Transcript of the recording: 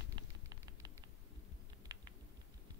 (no speech)